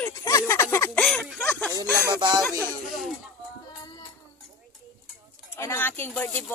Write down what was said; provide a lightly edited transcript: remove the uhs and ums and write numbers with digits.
Ngayon lang babawi. Yan ang aking birthday boy.